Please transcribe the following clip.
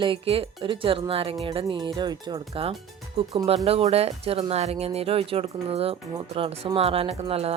ഇതിലേക്ക് ഒരു ചെറുനാരങ്ങയുടെ നീര് ഒഴിച്ചു കൊടുക്കാം. കുക്കുംബറിന്റെ കൂടെ ചെറുനാരങ്ങ നീര് ഒഴിച്ചു കൊടുക്കുന്നത് മൂത്രതടസ്സം മാറാനൊക്കെ നല്ലതാണ്.